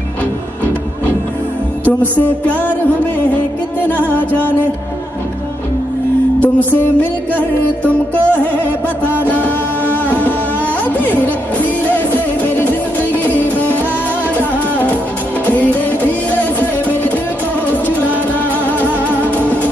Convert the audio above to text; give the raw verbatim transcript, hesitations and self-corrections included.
तुमसे प्यार हमें है कितना जाने, तुमसे मिलकर तुमको है बताना। धीरे धीरे से मेरी जिंदगी में आना, धीरे धीरे से मेरे दिल को चुराना।